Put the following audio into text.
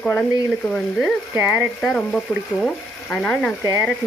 குழந்தைகளுக்கு வந்து கேரட் தான் ரொம்ப பிடிக்கும். அதனால் நான் கேரட்.